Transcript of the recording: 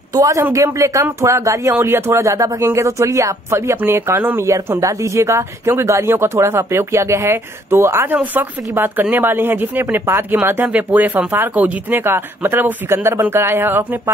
तो आज हम गेम प्ले कम, थोड़ा गालियां और थोड़ा ज्यादा भगेंगे। तो चलिए आप सभी अपने कानों में ईयरफोन डाल दीजिएगा, क्योंकि गालियों का थोड़ा सा प्रयोग किया गया है। तो आज हम उस शख्स की बात करने वाले हैं जिसने अपने पाद के माध्यम से पूरे संसार को जीतने का मतलब वो सिकंदर बनकर आया है और अपने।